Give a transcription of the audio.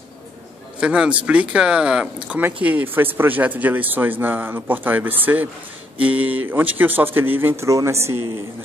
Fernando, explica como é que foi esse projeto de eleições no portal EBC e onde que o software livre entrou nesse